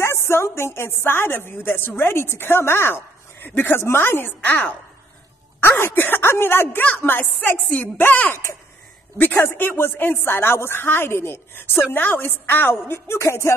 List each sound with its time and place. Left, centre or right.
0.0 s a woman's voice: left